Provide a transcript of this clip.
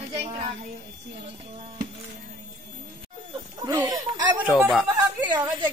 Coba.